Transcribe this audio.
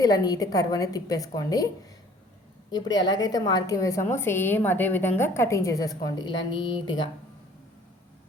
ఇలా నీట్గా కర్వ్ అనేది తిప్పేసుకోండి. ఇప్పుడు ఎలాగైతే మార్కింగ్ వేసామో సేమ్ అదే విధంగా కటింగ్ చేసేసుకోండి ఇలా నీట్గా.